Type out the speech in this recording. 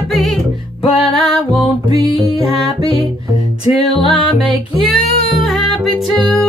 But I won't be happy till I make you happy too.